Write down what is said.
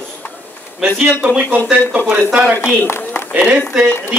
Me siento muy contento por estar aquí en este día.